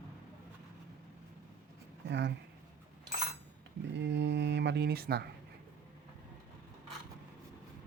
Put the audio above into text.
Yan. Di malinis na.